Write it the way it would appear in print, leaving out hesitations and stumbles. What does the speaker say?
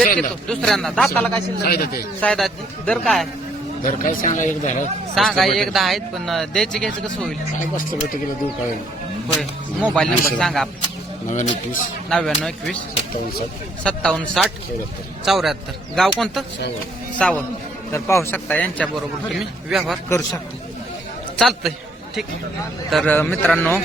दुसऱ्यांदा. दाताला काय शिल्लक? सायदा ते. सायदा. दर काय? दर काय सांगा, एक धारा. सांगा एक दहा आहेत, पण द्यायचे घ्यायचं कसं होईल? काय बसतं बैठकीला देऊ काय? होय. मोबाईल नंबर सांगा आपला. 9921. 9921. 5760. 5760. 74. 74. गाव कोणतं? सावळ. सावळ. तर पाहू शकता, यांच्या बरोबर तुम्ही व्यवहार करू शकता. चालतंय, ठीक. तर मित्रांनो.